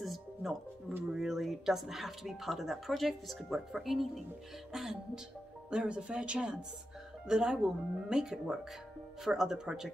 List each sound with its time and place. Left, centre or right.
0.0 s music: centre
1.1 s speech: centre
5.7 s speech: right